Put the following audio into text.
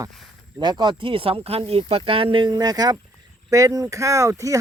และก็ที่สำคัญอีกประการหนึ่งนะครับ เป็นข้าวที่